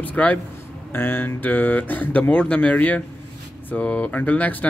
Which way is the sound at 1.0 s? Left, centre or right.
Left.